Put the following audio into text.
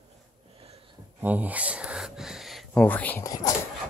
He's working it.